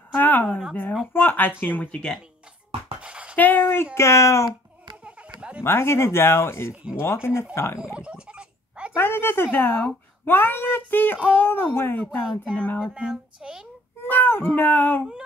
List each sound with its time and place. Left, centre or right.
0.2 s a sound: left
1.1 s speech: left
3.0 s a sound: right
3.3 s speech: left
3.6 s speech: left
5.0 s a sound: right
5.6 s speech: left
6.7 s speech: right
7.0 s speech: left
7.8 s a sound: centre
8.9 s speech: left
12.9 s speech: centre
14.0 s speech: left